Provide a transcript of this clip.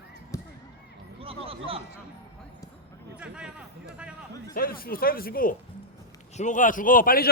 사이드 주고, 사이드 주고. 주고가 주고 빨리.